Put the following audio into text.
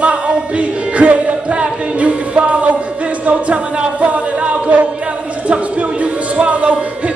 My own beat, create a path and you can follow. There's no telling how far that I'll go. Reality's a tough pill you can swallow. Hit